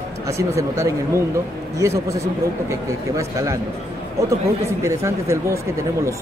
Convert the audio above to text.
Haciéndose notar en el mundo, y eso pues es un producto que va escalando. Otros productos interesantes del bosque, tenemos los